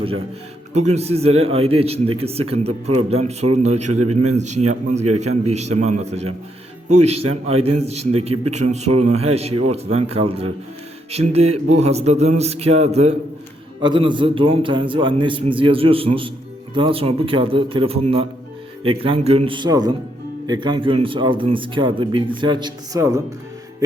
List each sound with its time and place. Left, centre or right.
0.7 s a man's voice: right
3.9 s a man's voice: right
4.4 s a man's voice: right
5.0 s a man's voice: right
5.3 s a man's voice: right